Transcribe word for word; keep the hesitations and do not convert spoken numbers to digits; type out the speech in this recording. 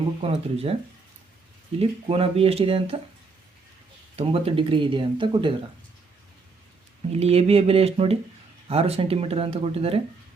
ಕೋನ ತ್ರಿಭುಜ. ಇಲ್ಲಿ ಕೋನ ಬಿ ಎಷ್ಟಿದೆ ಅಂತ? ತೊಂಬತ್ತು ಡಿಗ್ರಿ ಇದೆ ಅಂತ ಕೊಟ್ಟಿದ್ದಾರೆ. ಇಲ್ಲಿ ಎ ಬಿ ಬೆಲೆ ಎಷ್ಟು ನೋಡಿ, ಆರು ಸೆಂಟಿಮೀಟರ್ ಅಂತ ಕೊಟ್ಟಿದ್ದಾರೆ.